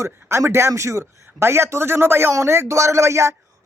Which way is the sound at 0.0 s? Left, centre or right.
Right.